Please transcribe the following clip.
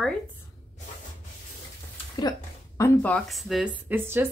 I'm gonna unbox this. It's just